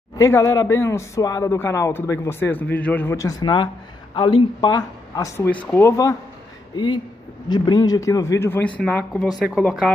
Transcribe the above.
E aí galera abençoada do canal, tudo bem com vocês? No vídeo de hoje eu vou te ensinar a limpar a sua escova e de brinde aqui no vídeo eu vou ensinar como você colocar.